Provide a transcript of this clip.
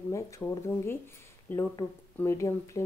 मैं छोड़ दूँगी, लो to medium flame.